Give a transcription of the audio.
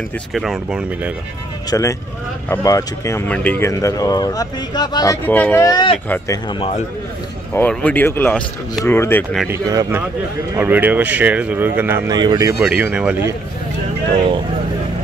35 के round bound मिलेगा। चलें, अब आ चुके हैं हम मंडी के अंदर और आपको दिखाते हैं माल। और वीडियो को लास्ट ज़रूर देखना, ठीक है आपने, और वीडियो को शेयर ज़रूर करना आपने। ये वीडियो बड़ी होने वाली है तो।